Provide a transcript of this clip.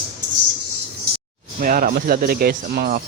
May ara man sila diri guys, ang mga.